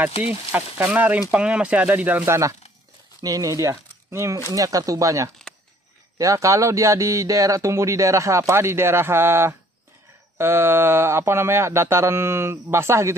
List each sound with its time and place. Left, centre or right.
0.5 s speech: right
2.2 s speech: right
3.2 s speech: right
4.5 s speech: right